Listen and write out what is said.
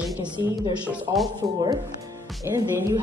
As you can see, there's just all floor. And then you